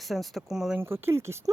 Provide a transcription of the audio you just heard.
Сенс таку маленьку кількість. Ну,